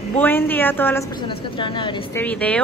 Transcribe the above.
Buen día a todas las personas que entraron a ver este video.